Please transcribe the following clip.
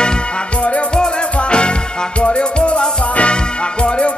Agora eu vou levar, agora eu vou lavar, agora eu